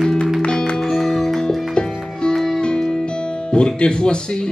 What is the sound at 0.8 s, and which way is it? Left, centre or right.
Music, centre.